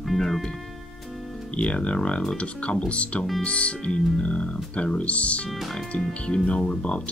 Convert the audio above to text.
Nervi. Yeah, there are a lot of cobblestones in Paris. I think you know about.